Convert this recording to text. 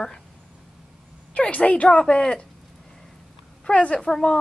Trixie, drop it! Present for Mom.